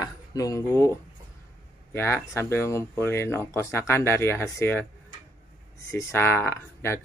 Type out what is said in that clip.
nunggu ya sambil ngumpulin ongkosnya kan dari hasil sisa dagang.